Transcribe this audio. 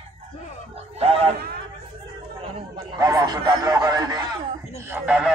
Tangan gawang Sudadlo kali ini. Sudadlo.